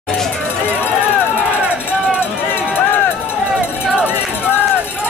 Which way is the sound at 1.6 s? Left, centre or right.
Right.